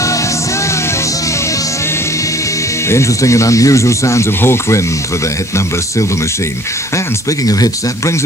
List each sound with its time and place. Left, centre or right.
2.9 s speech: left